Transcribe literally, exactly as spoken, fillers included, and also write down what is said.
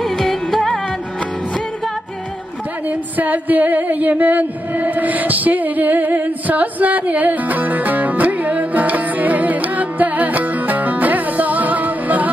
Elinden firgatim benim sevdiğimin şirin sözleri büyüdü sinemde ne dağlar.